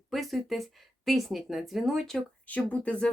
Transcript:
Підписуйтесь, тисніть на дзвіночок, щоб бути завжди.